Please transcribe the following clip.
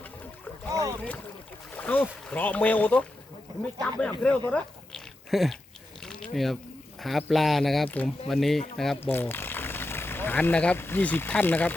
รอแมวตัวไม่จับไม่เอาเร็วตัวนะ นี่ครับหาปลานะครับผมวันนี้นะครับบ่อ หารนะครับ20ท่านนะครับ